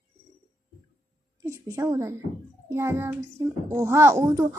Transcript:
Hiçbir şey olmadı. Bir daha basayım. Oha, oldu.